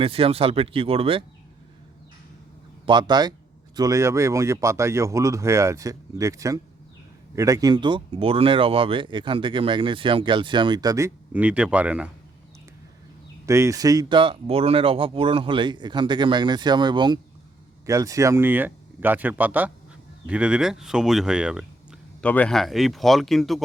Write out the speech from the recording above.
Magnesium sulphate কী করবে, পাতায় চলে যাবে এবং যে পাতায় যে হলুদ হয়ে আছে দেখছেন, এটা কিন্তু বোরনের অভাবে এখান থেকে ম্যাগনেসিয়াম, ক্যালসিয়াম ইত্যাদি নিতে পারে না। তো সেইটা বোরনের অভাব পূরণ হলেই এখান থেকে ম্যাগনেসিয়াম এবং ক্যালসিয়াম নিয়ে গাছের পাতা ধীরে ধীরে সবুজ হয়ে যাবে। তবে হ্যাঁ, এই ফল কিন্তু।